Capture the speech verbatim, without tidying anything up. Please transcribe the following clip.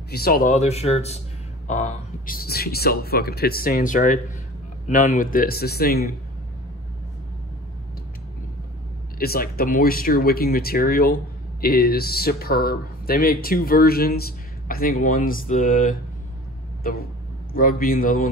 If you saw the other shirts, uh, you saw the fucking pit stains, right? None with this. This thing, it's like the moisture wicking material is superb. They make two versions. I think one's the, the rugby and the other one's